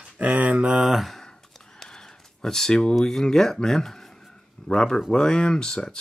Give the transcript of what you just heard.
And let's see what we can get, man. Robert Williams, that's